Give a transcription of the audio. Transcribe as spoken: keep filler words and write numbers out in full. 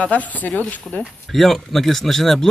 Наташу, середочку, да? Я начинаю блог.